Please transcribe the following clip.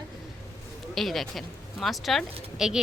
এই দেখেন মাস্টার্ড।